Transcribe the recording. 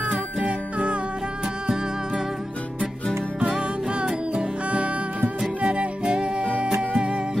Pe ara amango anderehe.